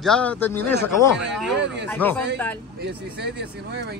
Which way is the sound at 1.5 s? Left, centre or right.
Right.